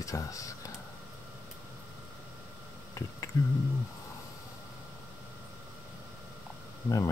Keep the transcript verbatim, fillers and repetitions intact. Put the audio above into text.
Task. Memory.